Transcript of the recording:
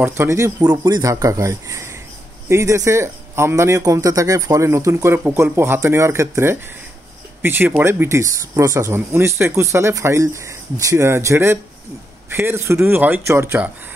অর্থনীতি পুরোপুরি ধাক্কা খায়। এই দেশে আমদানিও কমতে থাকে, ফলে নতুন করে প্রকল্প হাতে নেওয়ার ক্ষেত্রে পিছিয়ে পড়ে ব্রিটিশ প্রশাসন। 1921 সালে ফাইল ঝেড়ে ফের শুরু হয় চর্চা।